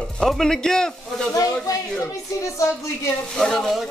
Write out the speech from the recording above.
Open the gift. Wait, wait, let me see this ugly gift.